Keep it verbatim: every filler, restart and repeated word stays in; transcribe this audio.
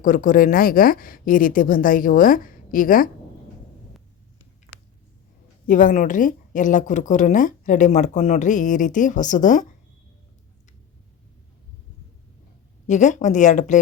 ಕುರ್ಕುರೆನ ಈಗ ಈ ರೀತಿ ಬಂದಾಗ್ಯವು. ಈಗ ಇವಾಗ ನೋಡ್ರಿ, ಎಲ್ಲ ಕುರ್ಕುರೆನ ರೆಡಿ ಮಾಡ್ಕೊಂಡು ನೋಡ್ರಿ ಈ ರೀತಿ ಹೊಸದು. ಈಗ ಒಂದು ಎರಡು ಪ್ಲೇಟ್.